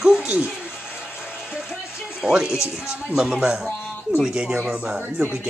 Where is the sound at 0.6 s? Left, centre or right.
Left.